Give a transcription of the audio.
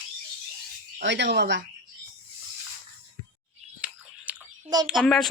ওই দেখো বাবা। আমরা।